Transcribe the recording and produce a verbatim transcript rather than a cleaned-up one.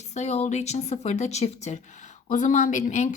Sayı olduğu için sıfır da çifttir. O zaman benim en